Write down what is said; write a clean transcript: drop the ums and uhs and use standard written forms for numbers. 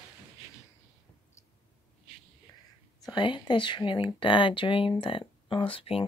So I had this really bad dream that I was being